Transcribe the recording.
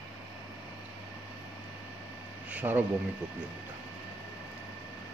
সার্বভৌমিক উপযোগিতা।